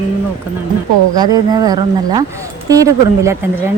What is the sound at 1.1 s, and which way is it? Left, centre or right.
A woman's voice, centre.